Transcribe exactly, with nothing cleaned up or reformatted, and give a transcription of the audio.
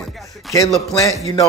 Caleb Plant, you know,